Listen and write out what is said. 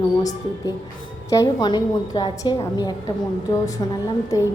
নমস্তুতে। যাই হোক, অনেক মন্ত্র আছে, আমি একটা মন্ত্র শোনালাম। তো এই।